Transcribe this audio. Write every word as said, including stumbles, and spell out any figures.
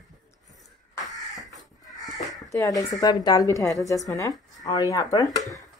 तो यहाँ देख सकते हो अभी दाल बिठाया था जस्ट मैंने, और यहाँ पर।